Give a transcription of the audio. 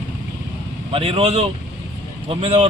మరి ఈరోజు 9వ.